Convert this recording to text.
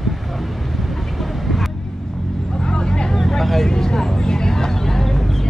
I hate this.